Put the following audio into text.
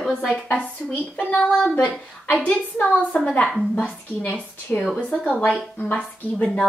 It was like a sweet vanilla, but I did smell some of that muskiness too. It was like a light musky vanilla.